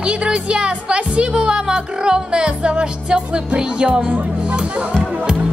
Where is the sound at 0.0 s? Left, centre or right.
Right.